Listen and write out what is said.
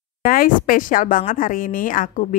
Guys, spesial banget hari ini aku